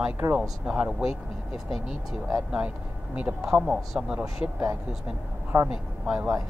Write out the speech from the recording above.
My girls know how to wake me if they need to at night for me to pummel some little shitbag who's been harming my life.